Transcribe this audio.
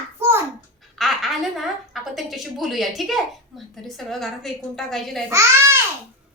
Phone. आलं ना, आपण त्यांच्याशी बोलूया, ठीक आहे? म्हातारी सगळं घरात ऐकून टाकायची नाही तर.